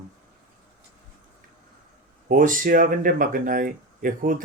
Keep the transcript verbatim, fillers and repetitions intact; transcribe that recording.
ഹോശേയാവിന്റെ മകനായി യഹൂദ.